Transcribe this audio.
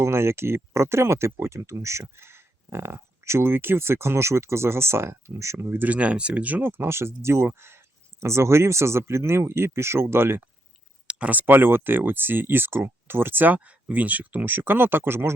Головне, як її протримати потім, тому що чоловіків це кано швидко загасає, тому що ми відрізняємося від жінок, наше діло загорівся, запліднив і пішов далі розпалювати оці іскру творця в інших, тому що кано також можна.